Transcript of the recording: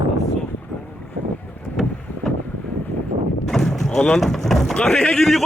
Alan karaya giriyor.